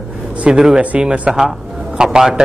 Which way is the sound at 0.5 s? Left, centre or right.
Centre.